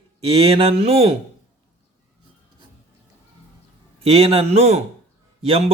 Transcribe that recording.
ಏನನ್ನು ಎಂಬ.